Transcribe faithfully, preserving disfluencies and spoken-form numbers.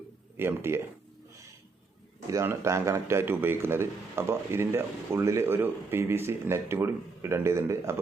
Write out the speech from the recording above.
M T A. ഇതാണ് tank കണക്റ്റായിട്ട് ഉപയോഗിക്കുന്നത്. അപ്പോൾ ഇതിന്റെ ഉള്ളിൽ ഒരു P V C നെറ്റും കൂടി ഇടേണ്ടതുണ്ട്. അപ്പോൾ.